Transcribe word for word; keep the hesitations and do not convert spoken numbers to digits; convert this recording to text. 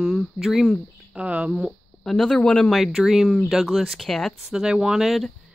Dream, um, another one of my dream Douglas cats that I wanted.